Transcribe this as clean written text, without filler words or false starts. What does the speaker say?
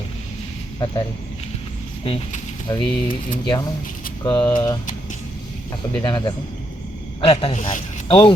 અત્યારે. તે. હવે એમ કહેવાનું કે આપણે બે જણા જશું. અરે તને ના હવે.